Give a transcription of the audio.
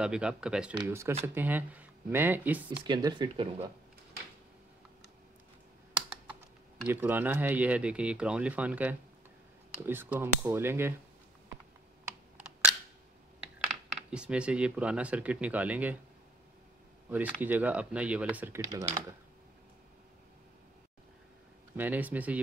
मुताबिक आप capacitor use कर सकते हैं। मैं इसके अंदर फिट करूँगा। ये पुराना है, ये है देखें, ये क्राउन लिफान का है। तो इसको हम खोलेंगे, इसमें से ये पुराना सर्किट निकालेंगे और इसकी जगह अपना ये वाला सर्किट लगाएंगे। मैंने इसमें से ये